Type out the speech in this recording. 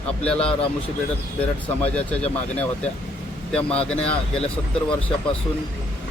आपल्याला रामोशी बेरड समाजाच्या ज्या मागण्या होत्या त्या मागण्या गेल्या 70 वर्षापासून.